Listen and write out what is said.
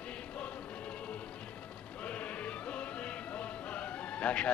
Наша.